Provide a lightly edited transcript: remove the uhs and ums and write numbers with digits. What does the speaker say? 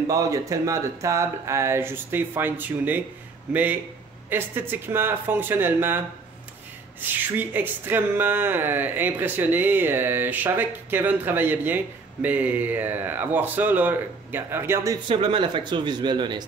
Il y a tellement de tables à ajuster, fine-tuner, mais esthétiquement, fonctionnellement, je suis extrêmement impressionné. Je savais que Kevin travaillait bien, mais à voir ça, là, regardez tout simplement la facture visuelle un instant.